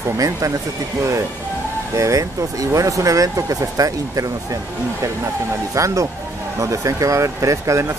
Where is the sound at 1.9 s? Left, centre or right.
Right.